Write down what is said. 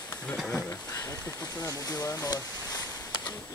Ne. Je to focené mobilem, ale.